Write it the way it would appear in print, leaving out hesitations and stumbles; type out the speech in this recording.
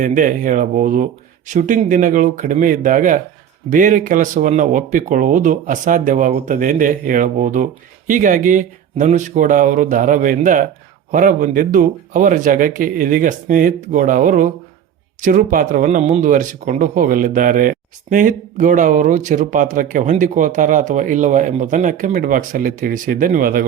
ಎಂದೇ ಹೇಳಬಹುದು. ಶೂಟಿಂಗ್ ದಿನಗಳು ಕಡಿಮೆ ಇದ್ದಾಗ ಬೇರೆ ಕೆಲಸವನ್ನು ಒಪ್ಪಿಕೊಳ್ಳುವುದು ಅಸಾಧ್ಯವಾಗುತ್ತದೆ ಎಂದೇ ಹೇಳಬಹುದು. ಹೀಗಾಗಿ ಧನುಷ್ ಗೌಡ ಅವರು ಧಾರಾವಾಹಿಯಿಂದ ಹೊರಬಂದಿದ್ದು, ಅವರ ಜಾಗಕ್ಕೆ ಇದೀಗ ಸ್ನೇಹಿತ್ ಗೌಡ ಅವರು ಚಿರುಪಾತ್ರವನ್ನು ಮುಂದುವರಿಸಿಕೊಂಡು ಹೋಗಲಿದ್ದಾರೆ. ಸ್ನೇಹಿತ್ ಗೌಡ ಅವರು ಚಿರುಪಾತ್ರಕ್ಕೆ ಹೊಂದಿಕೊಳ್ತಾರಾ ಅಥವಾ ಇಲ್ಲವಾ ಎಂಬುದನ್ನು ಕಮೆಂಟ್ ಬಾಕ್ಸಲ್ಲಿ ತಿಳಿಸಿ. ಧನ್ಯವಾದಗಳು.